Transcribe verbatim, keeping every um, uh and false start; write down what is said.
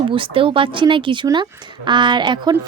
বুঝতেও পারছি না কিছু না। আর এখন।